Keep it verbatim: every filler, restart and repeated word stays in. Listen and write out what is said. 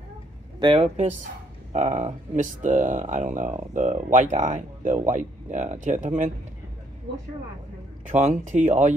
Therapist, uh, Mister I don't know, the white guy, the white uh, gentleman. What's your last name? Trung, T R.